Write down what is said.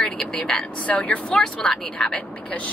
Of the event. So your florist will not need to have it because